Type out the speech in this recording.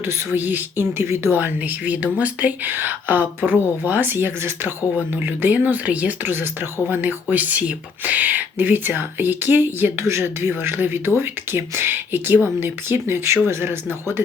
Своїх індивідуальних відомостей про вас як застраховану людину з реєстру застрахованих осіб. Дивіться, які є дуже дві важливі довідки, які вам необхідно, якщо ви зараз знаходитеся.